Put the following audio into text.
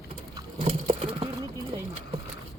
पेरणी केली जाईल.